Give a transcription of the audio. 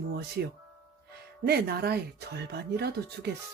무엇이요? 내 나라의 절반이라도 주겠소.